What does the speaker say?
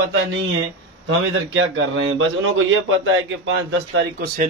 पता नहीं है तो हम इधर क्या कर रहे हैं। बस उनको ये पता है कि 5-10 तारीख को सेल।